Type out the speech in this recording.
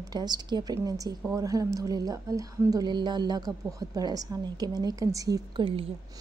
Test किया pregnancy का और अल्हम्दुलिल्लाह अल्हम्दुलिल्लाह अल्लाह का बहुत बड़ा एहसान है कि मैंने कंसीव कर लिया।